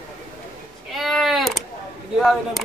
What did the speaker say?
Kyèt! Li demare nan.